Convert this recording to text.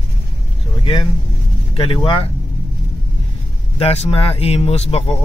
So again, kaliwa, Dasma, Imus, Bacoor.